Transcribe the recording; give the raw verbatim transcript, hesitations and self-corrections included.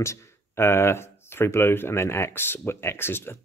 Uh, three blue, and then X. X is